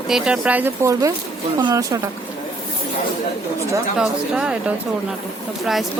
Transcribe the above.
তো এটার প্রাইসে পড়বে 1500 টাকা। টপসটা, এটা হচ্ছে ওড়নাটা। তো প্রাইস।